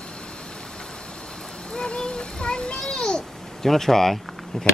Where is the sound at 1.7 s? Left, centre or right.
Left.